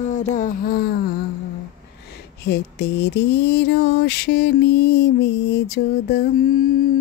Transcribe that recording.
रहा है तेरी रोशनी में जो दम।